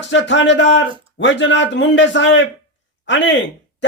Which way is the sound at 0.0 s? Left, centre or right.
Left.